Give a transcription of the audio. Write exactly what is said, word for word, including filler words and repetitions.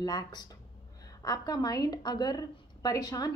Relaxed हो। आपका mind अगर परेशान।